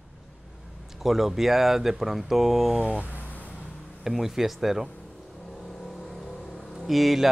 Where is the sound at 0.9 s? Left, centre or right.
Centre.